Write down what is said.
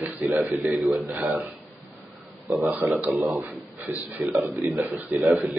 Ikhtilafil layli wan nahar وما خلق الله في الأرض، إن في اختلاف.